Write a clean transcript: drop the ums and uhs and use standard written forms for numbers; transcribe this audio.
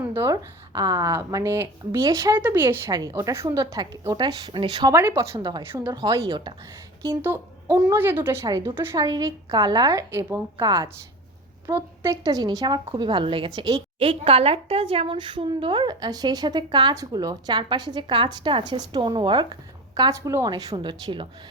সুন্দর। মানে বিয়ের শাড়ি তো বিয়ের শাড়ি, ওটা সুন্দর থাকে, ওটা মানে সবারই পছন্দ হয়, সুন্দর হয়ই ওটা। কিন্তু অন্য যে দুটো শাড়ি, দুটো শাড়িরই কালার এবং কাজ, প্রত্যেকটা জিনিস আমার খুবই ভালো লেগেছে। এই এই কালারটা যেমন সুন্দর, সেই সাথে কাজগুলো, চারপাশে যে কাজটা আছে স্টোন ওয়ার্ক, কাজগুলো অনেক সুন্দর ছিল।